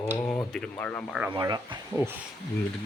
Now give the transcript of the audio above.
ഓ, ഇതിൽ മഴ മഴ മഴ. ഓ, വീടിന്റെ.